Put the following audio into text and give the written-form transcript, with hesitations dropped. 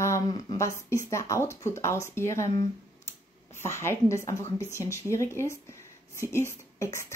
Was ist der Output aus ihrem Verhalten, das einfach ein bisschen schwierig ist? Sie ist extrem.